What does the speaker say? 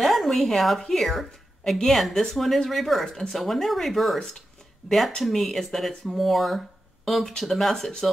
Then we have here, again, this one is reversed. And so when they're reversed, that to me is that it's more oomph to the message. So